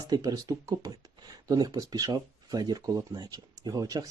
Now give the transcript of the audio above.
Перестук копит. До них поспішав Федір Колотнеча. В його очах.